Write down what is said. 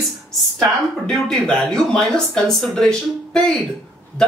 Stamp duty value minus consideration paid.